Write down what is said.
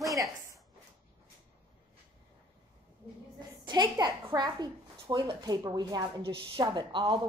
Kleenex. Take that crappy toilet paper we have and just shove it all the